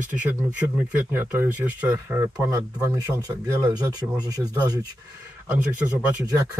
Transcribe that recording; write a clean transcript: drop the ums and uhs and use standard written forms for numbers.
27 kwietnia to jest jeszcze ponad 2 miesiące. Wiele rzeczy może się zdarzyć. Andrzej chce zobaczyć, jak